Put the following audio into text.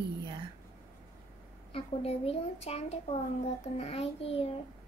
Iya. Aku udah bilang cantik kalau nggak kena air.